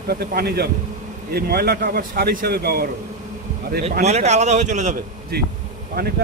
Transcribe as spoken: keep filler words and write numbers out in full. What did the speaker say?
এটাতে পানি যাবে, এই ময়লাটা আবার সার হিসাবে ব্যবহার হবে। আর এই ময়লাটা আলাদা হয়ে চলে যাবে। জি, পানিটা।